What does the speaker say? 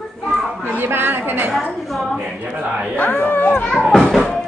Nhìn gì ba là cái này.